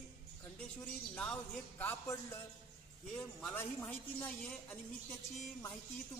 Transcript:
खंडेश्वरी नाव हे का पडलं हे मलाही माहिती नाही आहे आणि मी त्याची माहिती.